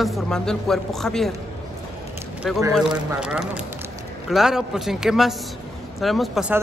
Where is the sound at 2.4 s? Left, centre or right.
Centre.